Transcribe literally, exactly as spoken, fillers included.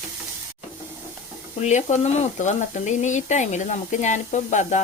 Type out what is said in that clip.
ഉള്ളിയൊക്കെ ഒന്ന് മൂത്ത് വന്നിട്ടുണ്ട്. ഇനി ഈ ടൈമിൽ നമുക്ക് ഞാനിപ്പോൾ ബദാം.